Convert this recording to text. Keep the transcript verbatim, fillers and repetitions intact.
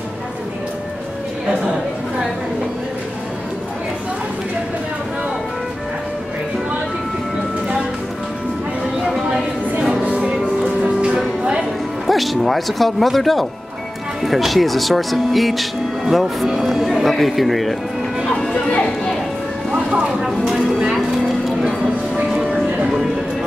Question, why is it called Mother Dough? Because she is the source of each loaf. Hope you can read it.